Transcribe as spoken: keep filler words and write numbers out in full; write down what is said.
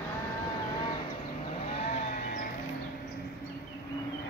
(no speech)